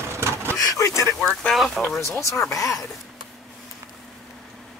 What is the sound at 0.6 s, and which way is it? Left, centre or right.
Speech, left.